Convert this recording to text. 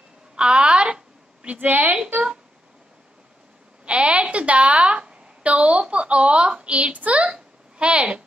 Are present at the top of its head.